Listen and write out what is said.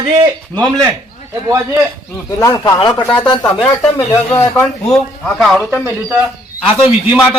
નોમ લે. એ બુઆજી, પેલા ખાડો કટાતા ને તમે આ ચમ મેલ્યો છો એ કણ? હું? આ ખાડો ચમ મેલ્યું છે? આ તો વિધિ માટે.